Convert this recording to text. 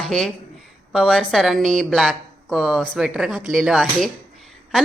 आहे. पवार सरांनी black sweater घातलेलं आहे.